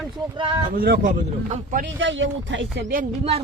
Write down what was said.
છોકરા આ બધું રાખો, આ બધું રાખો. આમ પડી જાય એવું થાય છે બેન, બીમાર.